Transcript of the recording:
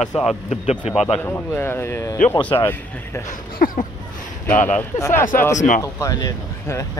ساعة دبدب في بعضاكم. يقعوا ساعات. لا لا، ساعة ساعة تسمع. يطلقوا علينا.